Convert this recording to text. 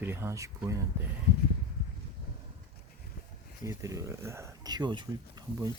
들이 하나씩 보이는데 얘들을 키워줄 한번.